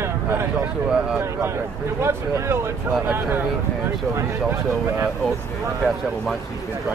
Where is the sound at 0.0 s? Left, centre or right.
Right.